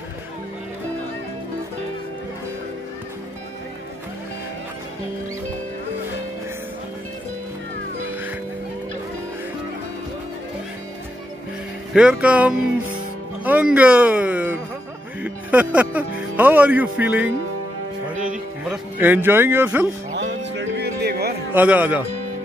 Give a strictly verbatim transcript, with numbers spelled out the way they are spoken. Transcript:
Here comes Angad. How are you feeling? Enjoying yourself? आजा आजा।